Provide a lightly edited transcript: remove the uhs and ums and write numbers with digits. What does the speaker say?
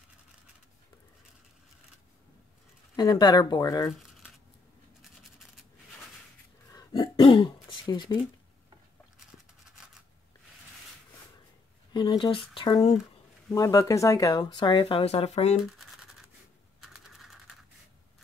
And a better border. Excuse me. And I just turn my book as I go. Sorry if I was out of frame.